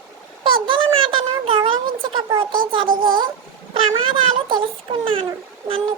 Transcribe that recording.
పెద్దల మాటను గౌరవించకపోతే జరిగే ప్రమాదాలు తెలుసుకున్నాను. నన్ను.